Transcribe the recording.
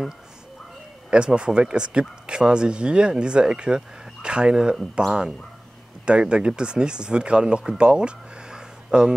Erstmal vorweg, es gibt quasi hier in dieser Ecke keine Bahn. Da gibt es nichts, es wird gerade noch gebaut.